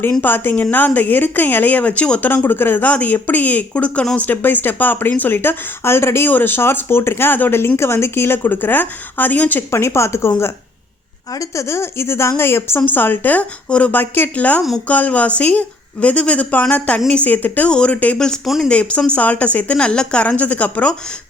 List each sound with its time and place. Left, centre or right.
0.2 s speech: left
2.2 s speech: left
4.3 s speech: left
6.2 s speech: left
7.8 s speech: left
9.7 s speech: left
11.3 s a woman's voice: left
12.9 s speech: left
13.9 s a woman's voice: left
17.7 s a woman's voice: centre
17.9 s speech: left
18.4 s speech: centre
18.7 s a woman's voice: left
20.2 s speech: left